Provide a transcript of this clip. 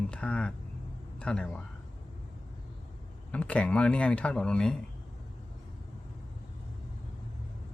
ธาตุอะไรวะ น้ำแข็งมากนี่ไงมีธาตุบอกตรงนี้